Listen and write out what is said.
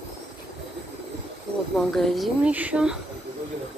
Вот магазин еще.